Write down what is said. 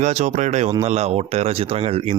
ചോപ്രയുടെ ഒന്നല്ല ഒട്ടേറെ ചിത്രങ്ങൾ.